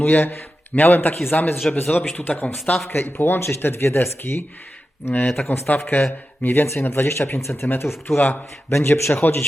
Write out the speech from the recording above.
Miałem taki zamysł, żeby zrobić tu taką wstawkę i połączyć te dwie deski. Taką wstawkę mniej więcej na 25 cm, która będzie przechodzić.